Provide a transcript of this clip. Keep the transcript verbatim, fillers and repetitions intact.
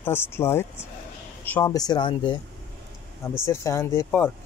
Test light. شو عم بيصير عندي؟ عم بيصير في عندي park.